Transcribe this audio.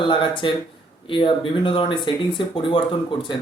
লাগাচ্ছেন, বিভিন্ন ধরনের সেটিংসের পরিবর্তন করছেন।